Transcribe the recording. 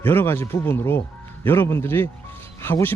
여러 가지 부분으로 여러분들이 하고 싶.